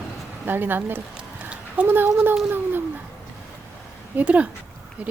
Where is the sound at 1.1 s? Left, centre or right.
Centre.